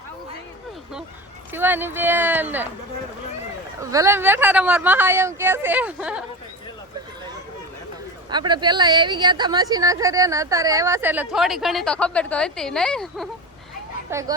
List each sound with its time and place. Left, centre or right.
1.5 s speech: centre
3.8 s speech: centre
8.3 s speech: centre
14.1 s speech: centre